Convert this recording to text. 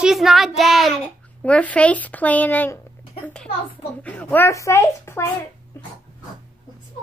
She's not dead. We're face planting. We're face planting.